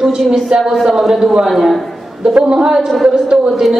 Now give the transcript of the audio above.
Інститутів місцевого самоврядування, допомагають використовувати.